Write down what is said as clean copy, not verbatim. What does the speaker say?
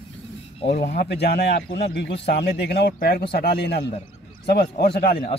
और वहाँ पे जाना है आपको ना, बिल्कुल सामने देखना और पैर को सटा लेना अंदर, सब बस, और सटा लेना। और।